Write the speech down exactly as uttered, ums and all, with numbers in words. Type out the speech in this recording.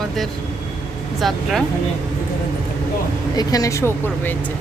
আমাদের যাত্রা এখানে শো করবে এই যে।